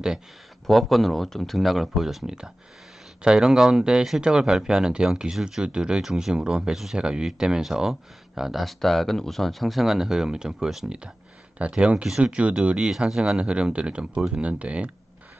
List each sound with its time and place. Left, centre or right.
0.7 s speech: centre
11.5 s speech: centre